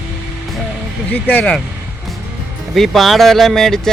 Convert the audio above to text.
കൃഷിക്കാരാണ്. അപ്പോൾ ഈ പാടമെല്ലാം മേടിച്ച്.